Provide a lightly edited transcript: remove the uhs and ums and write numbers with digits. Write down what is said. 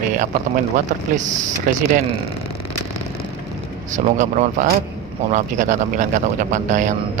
Di apartemen Waterplace Resident. Semoga bermanfaat. Mohon maaf jika ada tampilan kata ucapan yang